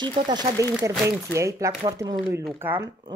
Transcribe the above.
Și tot așa de intervenție, îi plac foarte mult lui Luca.